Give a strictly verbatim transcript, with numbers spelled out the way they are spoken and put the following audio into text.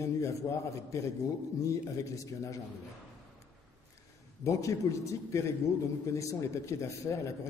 Eu à voir avec Perregaux ni avec l'espionnage anglais. Banquier politique, Perregaux, dont nous connaissons les papiers d'affaires et la